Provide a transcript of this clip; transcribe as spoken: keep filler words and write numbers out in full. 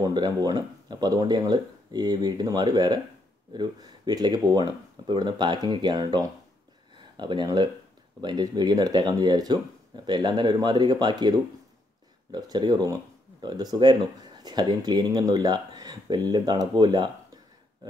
കൊണ്ടുവരാൻ പോവാണ്. അപ്പോൾ അതുകൊണ്ട് ഞങ്ങൾ ഈ വീട്ടിൽ നിന്ന് മാറി വേറെ ഒരു വീട്ടിലേക്ക് പോവുകയാണ്. അപ്പോൾ ഇവിടുന്ന് പാക്കിംഗ് ഒക്കെയാണ് കേട്ടോ. അപ്പോൾ ഞങ്ങൾ അപ്പോൾ അതിന്റെ വീഡിയോ എടുത്തേക്കാമെന്ന് വിചാരിച്ചു. അപ്പോൾ എല്ലാം തന്നെ ഒരുമാതിരിയൊക്കെ പാക്ക് ചെയ്തു. ചെറിയ റൂം കേട്ടോ. ഇത് സുഖമായിരുന്നു, അധികം ക്ലീനിങ് ഒന്നുമില്ല, വലിയ തണുപ്പുമില്ല.